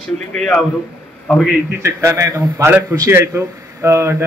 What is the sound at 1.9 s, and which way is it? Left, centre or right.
A man's voice, right.